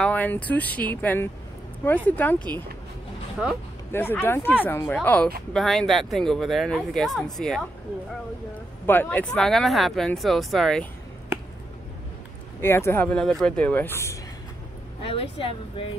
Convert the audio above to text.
And two sheep, and where's the donkey? Huh? There's a donkey somewhere. Oh, behind that thing over there. I don't know if you guys can see it. But it's not gonna happen, so sorry. You have to have another birthday wish. I wish I have a very